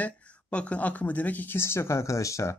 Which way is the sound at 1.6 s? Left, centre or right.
Left.